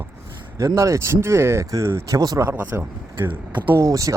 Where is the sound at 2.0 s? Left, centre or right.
Right.